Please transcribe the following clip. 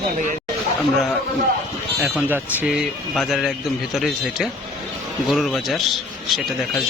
আমরা এখন যাচ্ছি বাজারের একদম ভিতরে সাইডে গরুর বাজার, সেটা দেখার।